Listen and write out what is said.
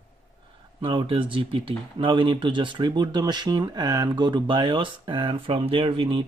Now it is GPT. Now we need to just reboot the machine and go to BIOS, and from there we need